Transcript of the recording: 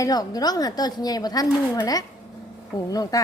หลอกอยู่ร้องหาโตสิใหญ่บ่ทันหมู่หั่นแหละโอ้น้องตา